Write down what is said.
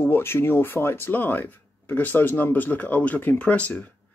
Watching your fights live, because those numbers always look impressive.